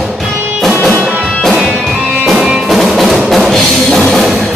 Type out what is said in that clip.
(no speech)